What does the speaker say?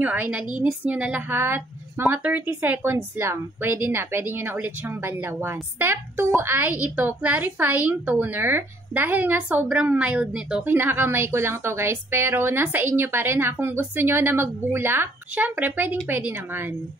Nyo ay nalinis nyo na lahat. Mga 30 seconds lang. Pwede na. Pwede nyo na ulit siyang banlawan. Step 2 ay ito, clarifying toner. Dahil nga sobrang mild nito, kinakamay ko lang to guys. Pero nasa inyo pa rin ha. Kung gusto nyo na magbulak, syempre pwedeng pwede naman.